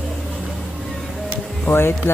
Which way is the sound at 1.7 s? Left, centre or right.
Left.